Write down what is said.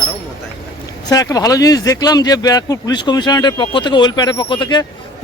তারাও মোতায়েন থাকবে। স্যার, একটা ভালো জিনিস দেখলাম যে ব্যারাকপুর পুলিশ কমিশনারেটের পক্ষ থেকে, ওয়েলফেয়ারের পক্ষ থেকে।